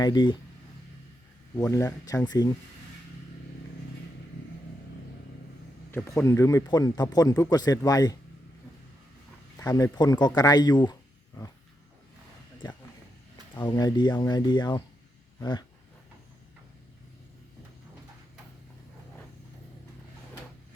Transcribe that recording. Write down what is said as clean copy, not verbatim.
งดี วนแล้วช่างสิงห์ จะพ่นหรือไม่พ่น ถ้าพ่นปุ๊บก็เสร็จไว ถ้าไม่พ่นก็ไกลอยู่เอา จะ เอาไงดี เอาไงดี เอา มา